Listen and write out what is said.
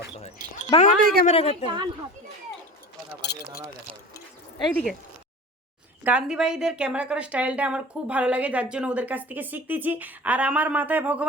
বাঁ হাতেই ক্যামেরা করতে হবে। এইদিকে গান্ধীবাইদের ক্যামেরা করার স্টাইলটা আমার খুব ভালো লাগে, যার জন্য ওদের কাছ থেকে শিখতেছি। আর আমার মাথায় ভগবান।